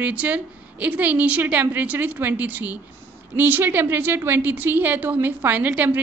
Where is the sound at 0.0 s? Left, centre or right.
Centre.